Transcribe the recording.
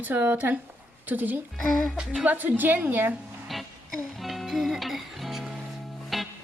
Co ten? Co tydzień? Chyba codziennie.